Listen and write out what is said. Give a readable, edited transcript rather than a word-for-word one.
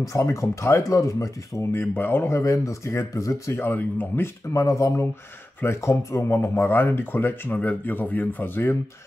Famicom Titler, das möchte ich so nebenbei auch noch erwähnen. Das Gerät besitze ich allerdings noch nicht in meiner Sammlung. Vielleicht kommt es irgendwann noch mal rein in die Collection, dann werdet ihr es auf jeden Fall sehen.